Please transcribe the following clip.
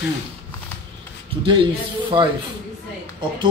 Today is 5 October.